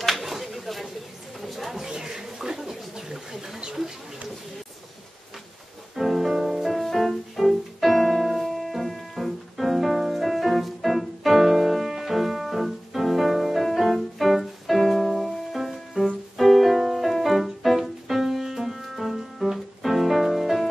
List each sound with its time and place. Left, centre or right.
0.0 s a sound: centre
1.8 s music: centre
2.2 s bird: centre
5.9 s music: centre